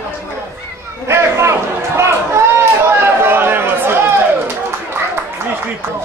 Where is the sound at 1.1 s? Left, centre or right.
Right.